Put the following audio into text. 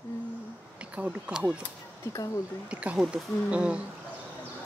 Ti kaũndũ kahũthũ. Ti kahũthũ. Ti kahũthũ.